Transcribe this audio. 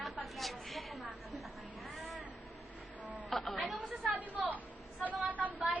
Paglabas mo, kumakanta ka na. Oh. Oo. Ano masasabi mo sa mga tambay?